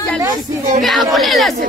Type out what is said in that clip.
Qəbul eləsin.